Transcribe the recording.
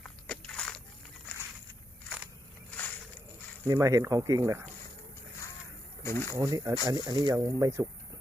นี่มาเห็นของจริงนะครับ ผมโอ้นี่อันนี้ยังไม่สุก